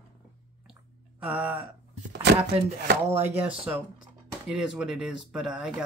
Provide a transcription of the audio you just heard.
happened at all, I guess. So it is what it is. But I got